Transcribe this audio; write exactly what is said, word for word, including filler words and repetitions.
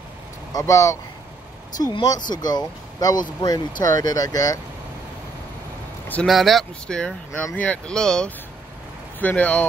About two months ago. That was a brand new tire that I got. So now that one's there. Now I'm here at the Love's. Finna um,